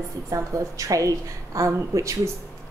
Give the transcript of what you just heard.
The example of trade, which was